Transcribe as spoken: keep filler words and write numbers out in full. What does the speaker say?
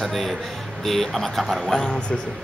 De, de Amacá, Paraguay. Ah, sí, sí.